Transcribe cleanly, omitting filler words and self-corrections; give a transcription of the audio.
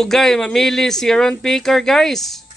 Guys, mamili si Ron Picker, guys.